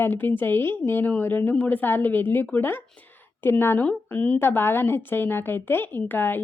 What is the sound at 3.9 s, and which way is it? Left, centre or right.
A woman's voice, centre.